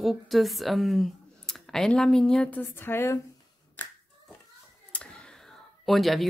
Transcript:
Gedrucktes, einlaminiertes Teil. Und ja, wie